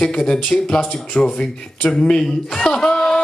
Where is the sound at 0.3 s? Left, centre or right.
Left.